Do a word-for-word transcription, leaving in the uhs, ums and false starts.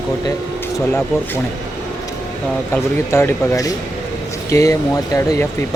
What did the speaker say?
ಕೋಟೆ, ಸೊಲ್ಲಾಪುರ್, ಪುಣೆ, ಆ, Kalaburagi third depot ಗಾಡಿ ಕೆ ಎ ಮೂವತ್ತೆರಡು ಎಫ್.